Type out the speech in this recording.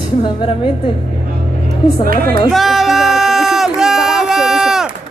Ma veramente questa non la conosco. Brava! Brava!